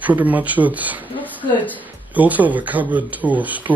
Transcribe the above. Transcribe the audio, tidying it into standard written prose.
Pretty much it. Looks good. You also have a cupboard or storage.